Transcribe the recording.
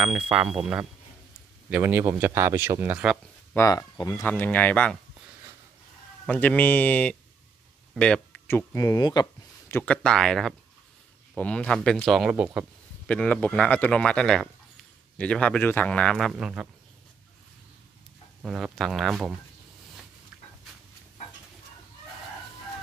ำในฟาร์มผมนะครับ เดี๋ยววันนี้ผมจะพาไปชมนะครับ ว่าผมทำยังไงบ้าง มันจะมี แบบจุกหมูกับจุกกระต่ายนะครับ ผมทำเป็น2ระบบครับ เป็นระบบน้ำอัตโนมัตินั่นแหละครับ เดี๋ยวจะพาไปดูถังน้ำนะครับนู่นครับ นู่นนะครับถังน้ำผม